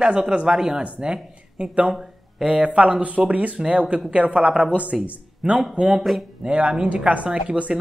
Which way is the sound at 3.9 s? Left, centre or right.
Right.